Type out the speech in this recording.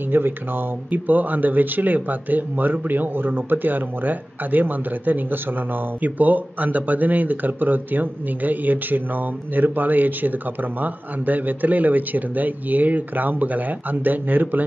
நீங்க வைக்கணும். இப்போ அந்த வெற்றிலையை பார்த்து மறுபடியும் ஒரு 36 முறை அதே மந்திரத்தை நீங்க சொல்லணும். இப்போ அந்த 15 கற்பூரத்தையும் நீங்க ஏற்றிடணும். நெருப்பால ஏற்றியதுக்கு அப்புறமா அந்த வெத்தலையில வச்சிருந்த 7 கிராம்புகளை அந்த நெருப்புல